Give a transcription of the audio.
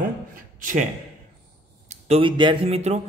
છે. તો વિદ્યાર્થી મિત્રો.